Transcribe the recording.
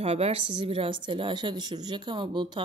Haber sizi biraz telaşa düşürecek ama bu